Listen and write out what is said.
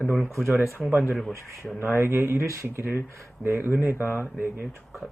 근데 오늘 9절의 상반절을 보십시오. 나에게 이르시기를 내 은혜가 네게 족하다.